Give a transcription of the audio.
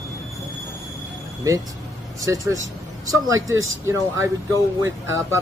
Mint, citrus, something like this, you know, I would go with about